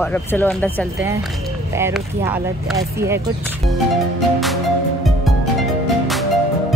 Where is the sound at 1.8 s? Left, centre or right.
Centre.